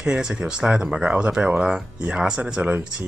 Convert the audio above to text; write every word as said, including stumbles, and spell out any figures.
K 咧就條 slide 同埋個 outer belt 啦，而下身咧就類似。